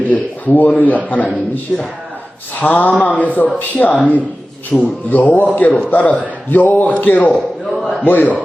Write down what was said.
구원의 하나님이시라. 사망에서 피함이 주 여호와께로, 따라서 여호와께로 뭐예요?